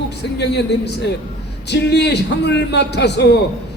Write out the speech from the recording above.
생명의 냄새, 진리의 향을 맡아서.